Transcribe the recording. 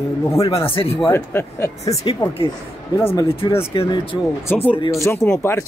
Lo vuelvan a hacer igual. Sí, porque ve las malhechuras que han hecho. Son como parches.